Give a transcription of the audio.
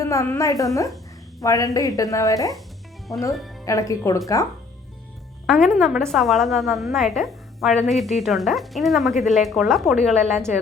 നന്നായിട്ടൊന്ന് വഴണ്ട് കിട്ടുന്നവരെ ഒന്ന് ഇളക്കി കൊടുക്കാം. അങ്ങനെ നമ്മുടെ സവാള നന്നായിട്ട് വഴന്ന് കിട്ടിയിട്ടുണ്ട്. ഇനി നമുക്കിതിലേക്കുള്ള പൊടികളെല്ലാം ചേർത്ത്.